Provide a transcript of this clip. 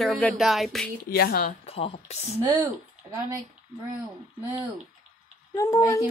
To die. Yeah, huh? Cops. Move! I gotta make room. Move. Number one.